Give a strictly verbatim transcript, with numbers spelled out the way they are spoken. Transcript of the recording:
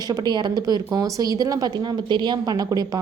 கஷ்டப்பட்டு இறந்து போயிருக்கோம். ஸோ இதெல்லாம் பார்த்திங்கன்னா நம்ம தெரியாமல் பண்ணக்கூடிய.